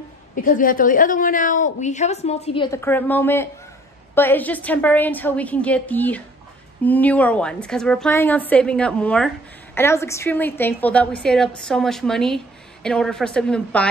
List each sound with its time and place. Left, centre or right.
0.4 s a woman's voice: left; by 13.8 s centre